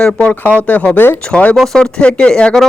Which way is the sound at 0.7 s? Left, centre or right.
Left.